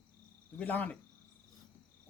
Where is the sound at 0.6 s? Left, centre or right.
Centre.